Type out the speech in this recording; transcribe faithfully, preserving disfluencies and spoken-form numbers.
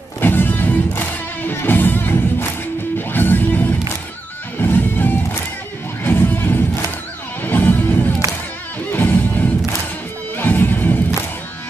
(no speech)